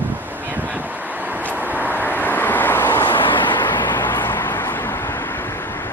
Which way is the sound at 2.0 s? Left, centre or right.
Left.